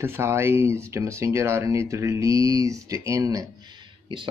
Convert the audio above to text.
Synthesized, messenger RNA is released in. ये।